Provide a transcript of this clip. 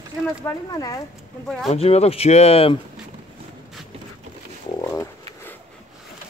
Jdeme zbalíme, ne? Nebo já? Honzím, já to chčem. Vole.